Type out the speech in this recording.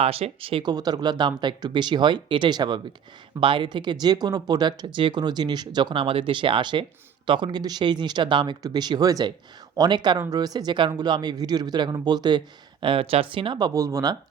আসে সেই কবুতরগুলোর দামটা একটু বেশি হয়, এটাই স্বাভাবিক। বাইরে থেকে যে কোনো প্রোডাক্ট, যে কোনো জিনিস যখন আমাদের দেশে আসে তখন কিন্তু সেই জিনিসটার দাম একটু বেশি হয়ে যায়। অনেক কারণ রয়েছে, যে কারণগুলো আমি ভিডিওর ভিতরে এখন বলতে চাচ্ছি না বা বলবো না।